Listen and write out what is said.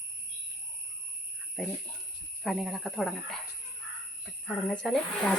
അപ്പം ഇനി പണികളൊക്കെ തുടങ്ങട്ടെ. തുടങ്ങുവെച്ചാൽ.